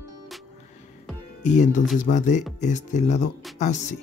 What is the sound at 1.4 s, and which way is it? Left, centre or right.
Speech, left.